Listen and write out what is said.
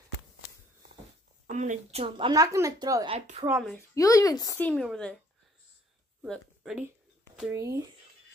I'm gonna jump. I'm not gonna throw it, I promise. You'll even see me over there. Look, ready? 3.